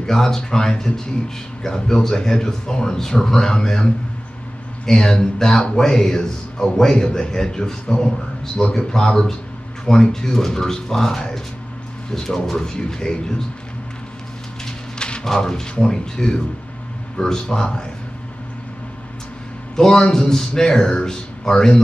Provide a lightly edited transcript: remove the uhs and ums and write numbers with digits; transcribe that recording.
God's trying to teach. God builds a hedge of thorns around them, and that way is a way of the hedge of thorns. Look at Proverbs 22 and verse 5, just over a few pages. Proverbs 22, verse 5. Thorns and snares are in the